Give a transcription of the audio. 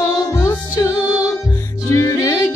Кобузчу.